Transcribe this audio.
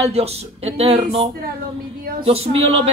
Dios eterno. Dios mío, lo